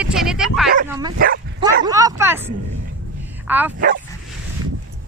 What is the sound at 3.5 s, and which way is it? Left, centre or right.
Speech, centre.